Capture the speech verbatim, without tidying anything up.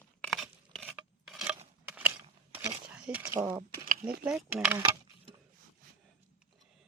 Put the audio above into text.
ก็ใช้จอบเล็กๆนะคะ